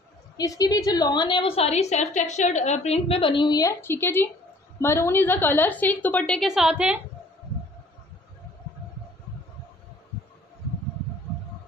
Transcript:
इसकी भी जो लॉन है वो सारी self textured print में बनी हुई है, ठीक है जी। Maroon is the colour, silk दुपट्टे के साथ है।